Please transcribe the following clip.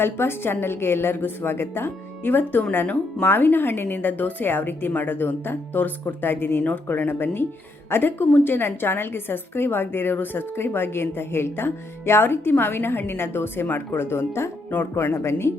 ಕಲ್ಪಾಸ್ ಚಾನಲ್ಗೆ ಎಲ್ಲರಿಗೂ ಸ್ವಾಗತ. ಇವತ್ತು ನಾನು ಮಾವಿನ ಹಣ್ಣಿನಿಂದ ದೋಸೆ ಯಾವ ರೀತಿ ಮಾಡೋದು ಅಂತ ತೋರಿಸ್ಕೊಡ್ತಾ ಇದ್ದೀನಿ, ನೋಡ್ಕೊಳ್ಳೋಣ ಬನ್ನಿ. ಅದಕ್ಕೂ ಮುಂಚೆ ನನ್ನ ಚಾನಲ್ಗೆ ಸಬ್ಸ್ಕ್ರೈಬ್ ಆಗದೇ ಇರೋರು ಸಬ್ಸ್ಕ್ರೈಬ್ ಆಗಿ ಅಂತ ಹೇಳ್ತಾ, ಯಾವ ರೀತಿ ಮಾವಿನ ಹಣ್ಣಿನ ದೋಸೆ ಮಾಡ್ಕೊಳ್ಳೋದು ಅಂತ ನೋಡ್ಕೊಳ್ಳೋಣ ಬನ್ನಿ.